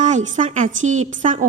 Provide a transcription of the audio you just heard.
สร้างอาชีพ สร้างโอ